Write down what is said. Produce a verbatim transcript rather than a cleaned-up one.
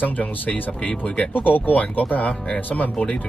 增長四十幾倍嘅。不過我個人覺得嚇，誒新聞部呢段。